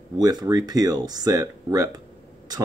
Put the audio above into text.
With repeal, said Rep.